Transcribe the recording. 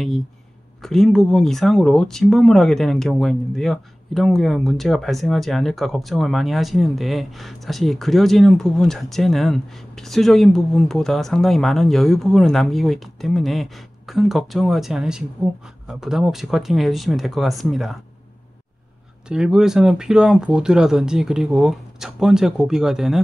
이 그린 부분 이상으로 침범을 하게 되는 경우가 있는데요. 이런 경우에 문제가 발생하지 않을까 걱정을 많이 하시는데, 사실 그려지는 부분 자체는 필수적인 부분보다 상당히 많은 여유 부분을 남기고 있기 때문에 큰 걱정하지 않으시고 부담 없이 커팅을 해주시면 될 것 같습니다. 일부에서는 필요한 보드라든지 그리고 첫 번째 고비가 되는